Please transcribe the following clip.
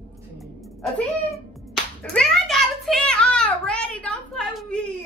10. A 10? Man, I got a 10 already. Don't play with me.